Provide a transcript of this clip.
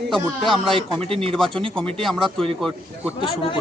ভোটে আমরা এই কমিটি, নির্বাচনী কমিটি আমরা তৈরি করতে শুরু করি।